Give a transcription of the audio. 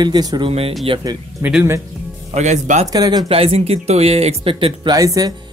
के शुरू में या फिर मिडिल में। और गाइस बात करें अगर प्राइसिंग की तो ये एक्सपेक्टेड प्राइस है।